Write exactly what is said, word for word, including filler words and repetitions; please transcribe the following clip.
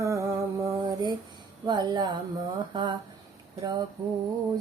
રે વાલા મહા પ્રભુ.